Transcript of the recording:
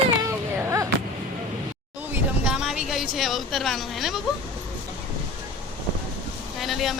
વિરમગામ આવી ગયું છે, હવે ઉતરવાનું હે ને બાબુ? ફાઇનલી અમે.